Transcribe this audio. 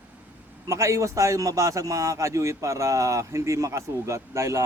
Makaiwas tayo mabasag mga kajuit para hindi makasugat dahil.